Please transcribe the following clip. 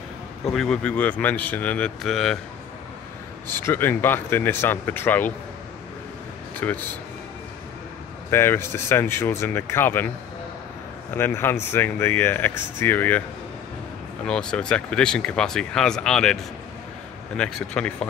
Probably would be worth mentioning that stripping back the Nissan Patrol to its barest essentials in the cabin and enhancing the exterior and also its expedition capacity has added an extra 25